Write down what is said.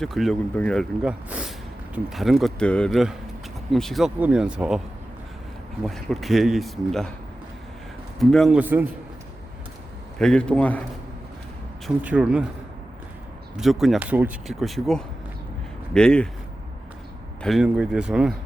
근력 운동이라든가 좀 다른 것들을 조금씩 섞으면서 한번 해볼 계획이 있습니다. 분명한 것은 100일 동안 1000km는 무조건 약속을 지킬 것이고, 매일 달리는 거에 대해서는.